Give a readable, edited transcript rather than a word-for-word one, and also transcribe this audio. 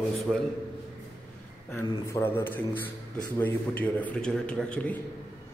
As well. And for other things, this is where you put your refrigerator actually.